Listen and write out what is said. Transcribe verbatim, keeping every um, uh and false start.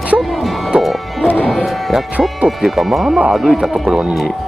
ちょっと、いや、ちょっとっていうか、まあまあ歩いたところに。